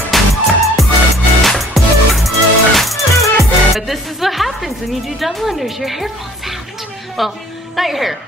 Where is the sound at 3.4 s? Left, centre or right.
Centre.